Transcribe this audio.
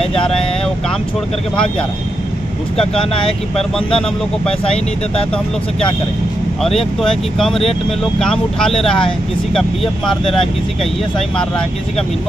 जा रहे हैं, वो काम छोड़ करके भाग जा रहा है। उसका कहना है कि प्रबंधन हम लोग को पैसा ही नहीं देता है तो हम लोग से क्या करें। और एक तो है कि कम रेट में लोग काम उठा ले रहा है, किसी का पीएफ मार दे रहा है, किसी का ईएसआई मार रहा है, किसी का मिनिमम।